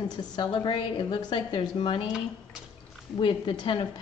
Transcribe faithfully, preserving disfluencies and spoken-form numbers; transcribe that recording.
To celebrate. It looks like there's money with the Ten of